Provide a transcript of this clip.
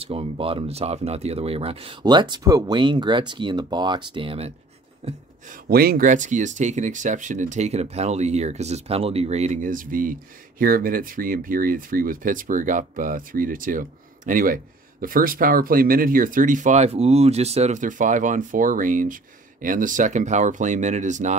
Going bottom to top and not the other way around. Let's put Wayne Gretzky in the box, damn it. Wayne Gretzky has taken exception and taken a penalty here because his penalty rating is V. Here at minute 3 in period 3 with Pittsburgh up 3-2. Anyway, the first power play minute here, 35. Ooh, just out of their 5-on-4 range. And the second power play minute is not.